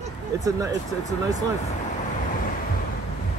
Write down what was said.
It's a nice life.